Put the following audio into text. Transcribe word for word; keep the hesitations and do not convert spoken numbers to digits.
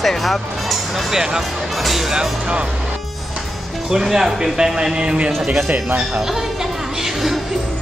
เกษตรครับ ไม่ต้องเปลี่ยนครับมันดีอยู่แล้วผมชอบ คุณอยากเปลี่ยนแปลงอะไรในโรงเรียนสาธิตเกษตรบ้างครับ จะถ่าย